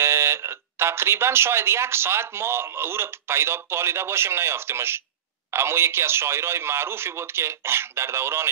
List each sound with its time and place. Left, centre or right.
0.0 s speech: right